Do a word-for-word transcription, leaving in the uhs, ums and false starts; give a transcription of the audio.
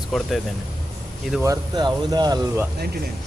ಕೊಡ್ತಾ ಇದ್ದೇನೆ. ಇದು ವರ್ತ್ ಹೌದಾ ಅಲ್ವಾ? Ninety nine.